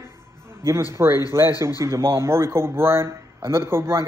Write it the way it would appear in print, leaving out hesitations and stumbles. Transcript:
Give him his praise. Last year we seen Jamal Murray, Kobe Bryant, another Kobe Bryant.